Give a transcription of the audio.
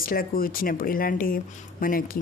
గెస్ట్లకు ఇచ్చినప్పుడు ఇలాంటి మనకి.